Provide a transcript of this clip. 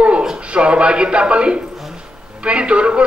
सहभागिता पनि, पीडितहरूको।